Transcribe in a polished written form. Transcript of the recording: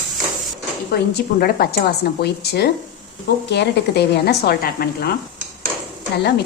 இப்போ இஞ்சி பூண்டோட பச்சை வாசனை போயிடுச்சு. இப்போது கேரட்டுக்கு தேவையான சால்ட் ஆட் பண்ணிக்கலாம். நல்லா மிக்ஸ்.